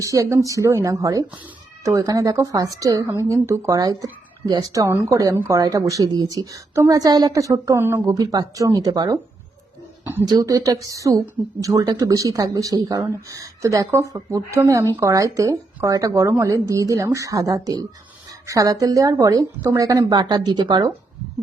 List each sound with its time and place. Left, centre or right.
0.0 s a woman's voice: right
3.8 s speech: right
7.8 s a woman's voice: right
8.0 s speech: right
10.0 s a sound: right
10.2 s speech: right
20.1 s speech: right